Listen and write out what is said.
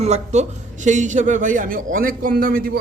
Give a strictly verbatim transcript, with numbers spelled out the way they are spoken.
লাগতো। সেই হিসেবে ভাই আমি অনেক কম দামে দিব।